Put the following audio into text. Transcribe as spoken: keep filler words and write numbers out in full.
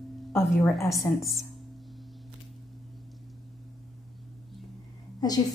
of your essence. As you